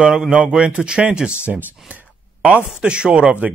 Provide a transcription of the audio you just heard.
now going to change, it seems. Off the shore of the